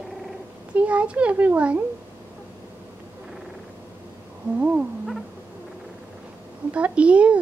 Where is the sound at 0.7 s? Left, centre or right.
Centre.